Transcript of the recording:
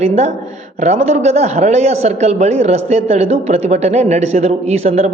ರಾಮದುರ್ಗದ Haralayya circle ಬಳಿ ರಸ್ತೆ ತಡೆದು ಪ್ರತಿಭಟನೆ ನಡೆಸಿದರು. ಈ ಸಂದರ್ಭ.